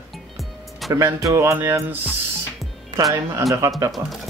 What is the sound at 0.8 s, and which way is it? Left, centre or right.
Music, centre.